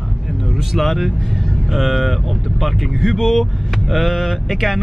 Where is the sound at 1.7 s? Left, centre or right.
Centre.